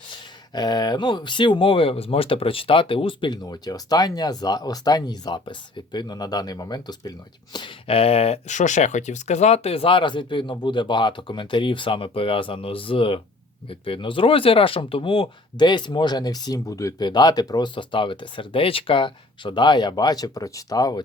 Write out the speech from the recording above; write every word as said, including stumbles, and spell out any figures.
Е, ну, всі умови зможете прочитати у спільноті. Остання, за, останній запис, відповідно, на даний момент у спільноті. Е, що ще хотів сказати? Зараз, відповідно, буде багато коментарів, саме пов'язано з, відповідно, з розіграшем, тому десь, може, не всім буду відповідати, просто ставити сердечка, що да, я бачив, прочитав.